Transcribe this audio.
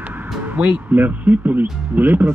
Wait. Merci pour.